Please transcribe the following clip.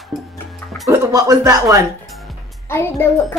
What was that one? I didn't know what